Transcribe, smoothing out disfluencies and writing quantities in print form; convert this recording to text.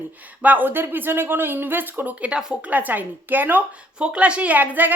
বা ওদের পিছনে কোনো ইনভেস্ট করুক, এটা ফোকলা চাইনি। কেন? ফোকলা সেই এক জায়গায়।